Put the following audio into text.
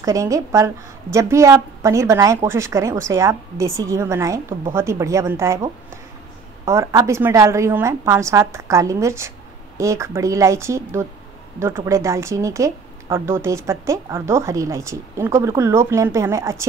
करेंगे, पर जब भी आप पनीर बनाएं कोशिश करें उसे आप देसी घी में बनाएं तो बहुत ही बढ़िया बनता है वो। और अब इसमें डाल रही हूँ मैं 5-7 काली मिर्च, एक बड़ी इलायची, दो टुकड़े दालचीनी के और 2 तेज़ पत्ते और 2 हरी इलायची। इनको बिल्कुल लो फ्लेम पे हमें अच्छे